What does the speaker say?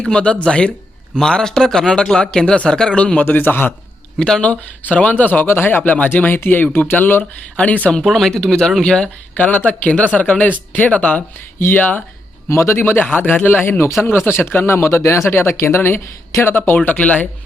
मदत जाहीर, महाराष्ट्र कर्नाटकला केंद्र सरकारकडून मदतीचा हात. मित्रांनो, सर्वांचं स्वागत आहे आपल्या माझी माहिती या यूट्यूब चॅनलवर आणि ही संपूर्ण माहिती तुम्ही जाणून घ्या, कारण आता केंद्र सरकारने थेट आता या मदतीमध्ये हात घातलेला आहे. नुकसानग्रस्त शेतकऱ्यांना मदत देण्यासाठी आता केंद्राने थेट आता पाऊल टाकलेलं आहे.